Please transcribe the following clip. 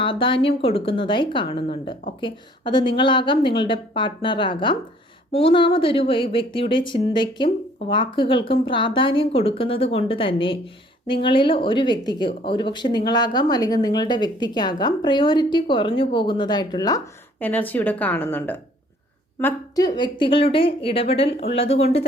പ്രാധാന്യം കൊടുക്കുന്നതായി കാണുന്നുണ്ട്. ഓക്കെ, അത് നിങ്ങളാകാം, നിങ്ങളുടെ പാർട്ട്ണറാകാം. മൂന്നാമതൊരു വ്യക്തിയുടെ ചിന്തയ്ക്കും വാക്കുകൾക്കും പ്രാധാന്യം കൊടുക്കുന്നത് കൊണ്ട് തന്നെ നിങ്ങളിൽ ഒരു വ്യക്തിക്ക്, ഒരുപക്ഷെ നിങ്ങളാകാം അല്ലെങ്കിൽ നിങ്ങളുടെ വ്യക്തിക്കാകാം, പ്രയോറിറ്റി കുറഞ്ഞു പോകുന്നതായിട്ടുള്ള എനർജി ഇവിടെ കാണുന്നുണ്ട്. മറ്റ് വ്യക്തികളുടെ ഇടപെടൽ ഉള്ളത് കൊണ്ട്.